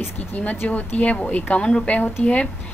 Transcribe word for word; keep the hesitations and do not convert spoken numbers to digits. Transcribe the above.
इसकी कीमत जो होती है वो इक्यावन रुपये होती है।